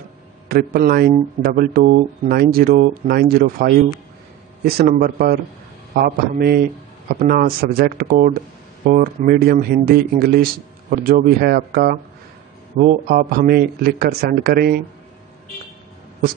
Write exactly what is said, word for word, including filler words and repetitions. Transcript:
triple nine double two nine zero nine zero five. इस number पर आप हमें अपना सब्जेक्ट कोड और मीडियम हिंदी, इंग्लिश और जो भी है आपका, वो आप हमें लिखकर सेंड करें। उस।